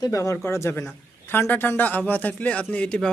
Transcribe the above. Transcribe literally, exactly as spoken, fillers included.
ব্যবহার করা যাবে না। ঠান্ডা ঠান্ডা আবহাওয়া থাকলে আপনি এটি ব্যবহার।